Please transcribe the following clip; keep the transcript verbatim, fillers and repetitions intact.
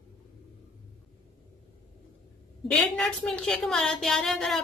Date nuts milk shake हमारा तैयार है। अगर आप